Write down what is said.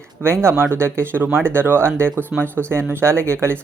ವ್ಯಂಗ್ಯ ಮಾಡುವುದಕ್ಕೆ ಶುರು ಮಾಡಿದರೋ ಅಂದೇ ಕುಸುಮ ಸೊಸೆಯನ್ನು ಶಾಲೆಗೆ ಕಳಿಸಲು.